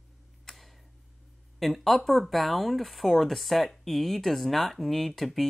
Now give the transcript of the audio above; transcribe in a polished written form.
An upper bound for the set E does not need to be